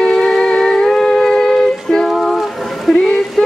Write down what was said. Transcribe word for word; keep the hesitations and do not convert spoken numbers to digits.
Христе.